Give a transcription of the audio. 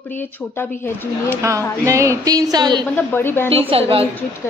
ये छोटा भी है, जूनियर। हाँ, नहीं, 3 साल, तो मतलब बड़ी बहनों की तरह ही ट्रीट।